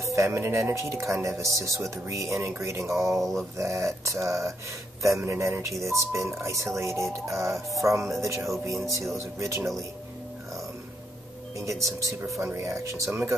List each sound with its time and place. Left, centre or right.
0.0 s speech: right
3.0 s speech: centre
3.5 s speech: right
11.5 s speech: right
13.1 s speech: right